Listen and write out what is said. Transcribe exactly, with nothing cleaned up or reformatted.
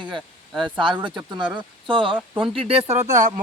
ఆ, సార్ కూడా చెప్తున్నారు. So twenty days తర్వాత.